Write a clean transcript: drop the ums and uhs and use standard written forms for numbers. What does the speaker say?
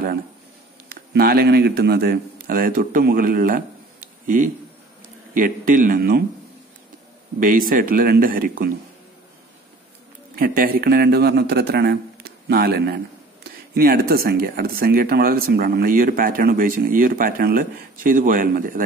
നാലെങ്ങനെ കിട്ടുന്നത്? അതായത് തൊട്ട് മുകളിലുള്ള ഈ 8-ൽ നിന്നും ബേസ് ആയിട്ടുള്ള 2 ഹരിക്കുന്നു. 8 ഹരിക്കണ 2 എന്ന് പറഞ്ഞ ഉത്തരം എത്രയാണ്? 4 തന്നെയാണ്. ഇനി അടുത്ത സംഖ്യ കിട്ടാൻ വളരെ സിമ്പിളാണ്. നമ്മൾ ഈ ഒരു പാറ്റേൺ ഉപയോഗിച്ച് ഈ ഒരു പാറ്റേണിൽ ചെയ്തു പോയാൽ മതി.